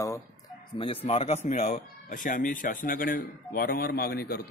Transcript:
म्हणजे स्मारकास मिळावं अशी आम्ही शासनाकडे वारंवार मागणी करतो.